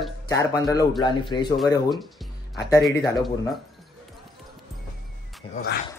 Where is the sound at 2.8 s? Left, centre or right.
Centre.